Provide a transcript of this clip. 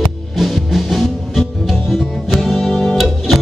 (no speech)